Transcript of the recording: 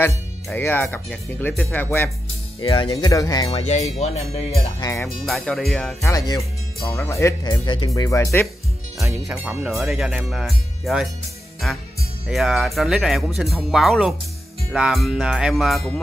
Để cập nhật những clip tiếp theo của em. Thì những cái đơn hàng mà dây của anh em đi đặt hàng em cũng đã cho đi khá là nhiều, còn rất là ít thì em sẽ chuẩn bị về tiếp những sản phẩm nữa để cho anh em chơi. Thì trên clip này em cũng xin thông báo luôn là em cũng.